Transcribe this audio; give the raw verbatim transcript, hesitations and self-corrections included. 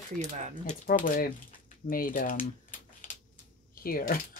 For you then. It's probably made um, here.